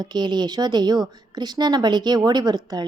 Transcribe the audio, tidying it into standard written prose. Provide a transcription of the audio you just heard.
ಕೇಳಿ ಯಶೋದೆಯು ಕೃಷ್ಣನ ಬಳಿಗೆ ಓಡಿ ಬರುತ್ತಾಳೆ.